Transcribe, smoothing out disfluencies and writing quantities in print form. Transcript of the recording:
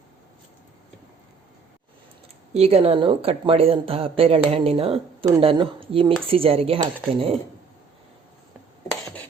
ಈಗ ನಾನು ಕಟ್ ಮಾಡಿದಂತಹ ಪೇರಳೆ ಹಣ್ಣಿನ ತುಂಡನ್ನು ಈ ಮಿಕ್ಸಿ ಜಾರಿಗೆ ಹಾಕ್ತೇನೆ.